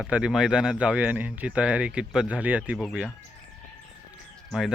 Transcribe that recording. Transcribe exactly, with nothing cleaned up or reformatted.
आता ती मैदानात जाऊया आणि ह्यांची तयारी कितपत झाली आहे ती बघूया. मैदान.